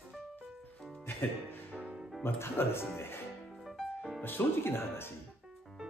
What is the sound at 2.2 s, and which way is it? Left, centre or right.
Speech, left.